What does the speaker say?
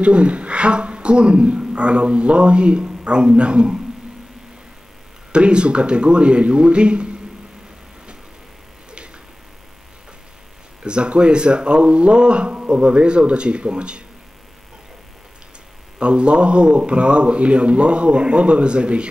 Haqqun ala Allahi aunahum. Tri su kategorije ljudi za koje se Allah obavezao da će ih pomoći. Allahovo pravo ili Allahova obaveza je da ih